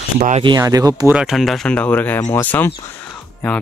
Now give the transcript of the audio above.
बाकी यहाँ देखो पूरा ठंडा ठंडा हो रखा है मौसम यहाँ।